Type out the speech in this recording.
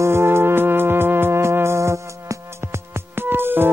(no speech)